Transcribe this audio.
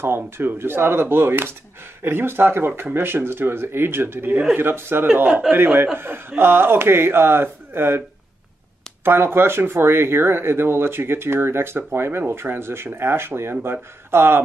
Calm too, just out of the blue. And he was talking about commissions to his agent, and he didn't get upset at all. Anyway, okay. Final question for you here, and then we'll let you get to your next appointment. We'll transition Ashley in, but.